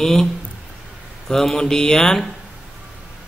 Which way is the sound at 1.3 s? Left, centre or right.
Centre.